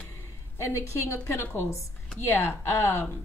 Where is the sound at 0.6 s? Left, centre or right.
Left.